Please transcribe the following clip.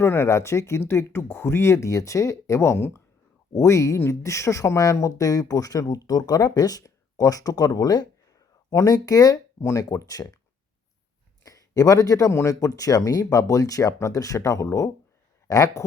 ধরনের আছে, কিন্তু একটু ঘুরিয়ে দিয়েছে এবং ওই নির্দিষ্ট সময়ের মধ্যে ওই প্রশ্নের উত্তর করা বেশ কষ্টকর বলে অনেকে মনে করছে। এবারে যেটা মনে করছি আমি বা বলছি আপনাদের, সেটা হলো এক।